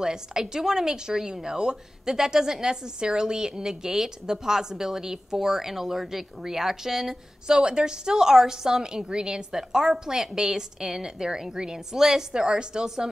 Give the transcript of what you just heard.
List. I do want to make sure you know that that doesn't necessarily negate the possibility for an allergic reaction. So there still are some ingredients that are plant-based in their ingredients list. There are still some